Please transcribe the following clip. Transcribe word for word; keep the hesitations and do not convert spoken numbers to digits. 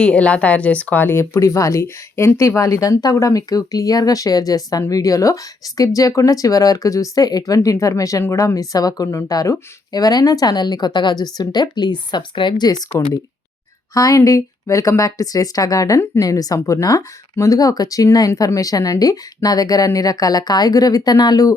ఎలా తయారు చేసుకోవాలి, ఎప్పుడు ఇవ్వాలి, ఎంత ఇవ్వాలి, ఇదంతా కూడా మీకు క్లియర్గా షేర్ చేస్తాను వీడియోలో. స్కిప్ చేయకుండా చివరి వరకు చూస్తే ఎటువంటి ఇన్ఫర్మేషన్ కూడా మిస్ అవ్వకుండా ఉంటారు. ఎవరైనా ఛానల్ని కొత్తగా చూస్తుంటే ప్లీజ్ సబ్స్క్రైబ్ చేసుకోండి. హాయ్ అండి, welcome back to Shreshta garden. నేను సంపూర్ణ. ముందుగా ఒక చిన్న ఇన్ఫర్మేషన్ అండి. నా దగ్గర అన్ని రకాల కాయగూర విత్తనాలు.